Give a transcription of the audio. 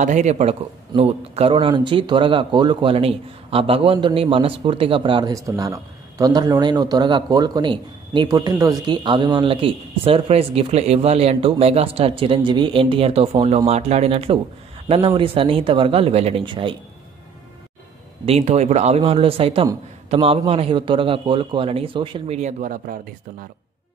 అధైర్యపడకు, నువ్వు కరోనా నుంచి త్వరగా కోలుకోవాలని ఆ భగవంతుణ్ణి మనస్ఫూర్తిగా ప్రార్థిస్తున్నాను. తొందరలోనే నువ్వు త్వరగా కోలుకుని నీ పుట్టినరోజుకి అభిమానులకి సర్ప్రైజ్ గిఫ్ట్లు ఇవ్వాలి అంటూ మెగాస్టార్ చిరంజీవి ఎన్టీఆర్తో ఫోన్లో మాట్లాడినట్లు నందమూరి సన్నిహిత వర్గాలు వెల్లడించాయి. దీంతో ఇప్పుడు అభిమానులు సైతం తమ అభిమాన హీరో త్వరగా కోలుకోవాలని సోషల్ మీడియా ద్వారా ప్రార్థిస్తున్నారు.